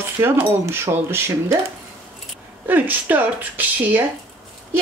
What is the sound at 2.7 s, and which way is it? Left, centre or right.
Speech, right.